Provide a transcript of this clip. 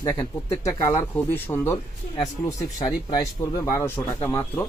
দেখেন প্রত্যেকটা কালার খুবই সুন্দর, এক্সক্লুসিভ শাড়ি, প্রাইস পড়বে 1200 টাকা মাত্র।